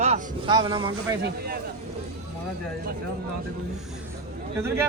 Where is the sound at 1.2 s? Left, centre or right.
Right.